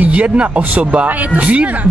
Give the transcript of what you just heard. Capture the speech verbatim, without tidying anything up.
Jedna osoba dřív,